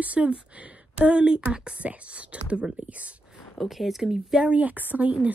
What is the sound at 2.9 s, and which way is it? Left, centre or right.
Speech, right.